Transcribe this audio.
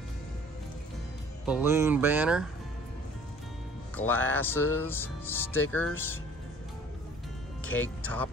Balloon banner, glasses, stickers, cake top.